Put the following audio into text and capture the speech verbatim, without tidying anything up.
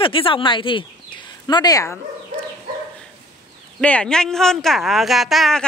Cái dòng này thì nó đẻ đẻ nhanh hơn cả gà ta.